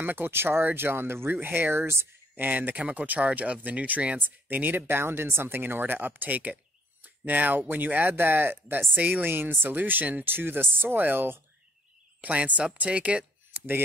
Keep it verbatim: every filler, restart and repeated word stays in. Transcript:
Chemical charge on the root hairs and the chemical charge of the nutrients. They need it bound in something in order to uptake it. Now, when you add that, that saline solution to the soil, plants uptake it, they